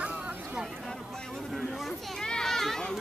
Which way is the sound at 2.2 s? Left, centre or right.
Centre.